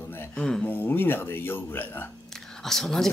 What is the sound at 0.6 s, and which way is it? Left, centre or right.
Speech, left.